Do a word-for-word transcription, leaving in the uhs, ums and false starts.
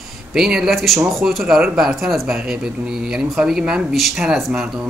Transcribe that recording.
به این علت که شما خودتو قرار برتر از بقیه بدونی، یعنی می‌خوای بگی من بیشتر از مردم.